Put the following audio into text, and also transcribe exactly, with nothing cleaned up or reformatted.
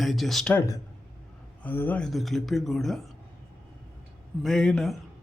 Digested. அதுதான் இந்த கிளிப்பிங்கோட main.